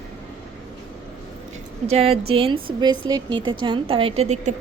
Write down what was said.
যারা gents bracelet নিতে চান তারা এটা দেখতে।